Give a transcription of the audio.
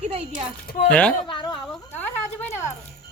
હે? વારો આવો. રાજુભાઈ ને વારો.